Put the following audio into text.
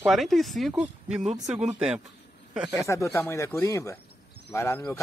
45 minutos do segundo tempo. Quer saber o tamanho da curimba? Vai lá no meu canal.